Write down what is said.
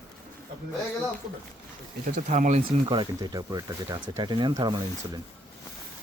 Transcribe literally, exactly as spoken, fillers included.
এটা হচ্ছে thermal insulin করা কিন্তু, এটা উপরেরটা যেটা আছে titanium thermal insulin.